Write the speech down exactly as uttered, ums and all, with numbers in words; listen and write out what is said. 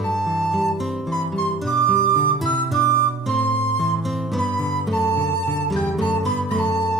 (no speech)